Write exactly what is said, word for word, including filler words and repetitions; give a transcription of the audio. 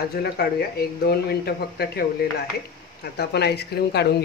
बाजूला काढूया. एक दोन मिनटं फक्त ठेवलेलं आहे. आता आपण आईस्क्रीम काढून.